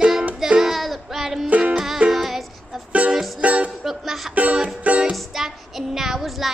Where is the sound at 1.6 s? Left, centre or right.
Right.